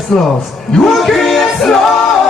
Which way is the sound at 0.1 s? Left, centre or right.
Centre.